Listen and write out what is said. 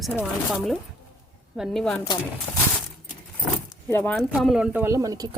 సరే వానపాములు, ఇవన్నీ వానపాములు. ఇలా వానపాములు ఉండటం వల్ల మనకి.